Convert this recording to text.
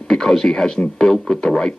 Because he hasn't built with the right